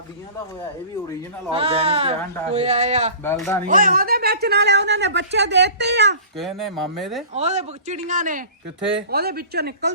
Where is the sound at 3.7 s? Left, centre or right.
Right.